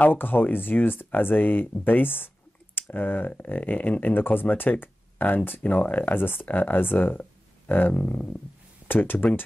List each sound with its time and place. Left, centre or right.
0.0 s speech: left